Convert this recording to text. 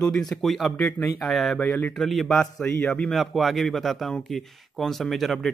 2 दिन से कोई अपडेट नहीं आया है भैया, लिटरली ये बात सही है। अभी मैं आपको आगे भी बताता हूँ कि कौन सा मेजर अपडेट।